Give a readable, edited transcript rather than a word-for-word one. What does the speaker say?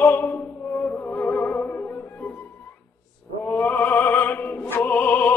Sento.